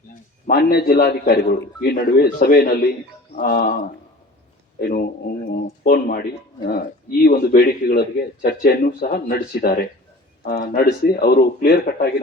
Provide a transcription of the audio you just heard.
ಮಾನ್ಯ ಜಿಲ್ಲಾಧಿಕಾರಿಗಳು ಈ ನಡುವೆ ಸಭೆಯಲ್ಲಿ ಏನು ಫೋನ್ ಮಾಡಿ ಈ ಒಂದು ಬೇಡಿಕೆಗಳ ಬಗ್ಗೆ ಚರ್ಚೆಯನ್ನು ಸಹ ನಡೆಸಿದ್ದಾರೆ. ನಡೆಸಿ ಅವರು ಕ್ಲಿಯರ್ ಕಟ್ ಆಗಿ.